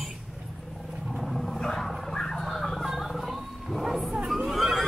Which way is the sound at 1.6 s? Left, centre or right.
Centre.